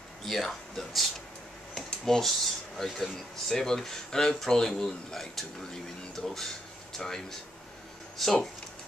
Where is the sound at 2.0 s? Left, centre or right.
Centre.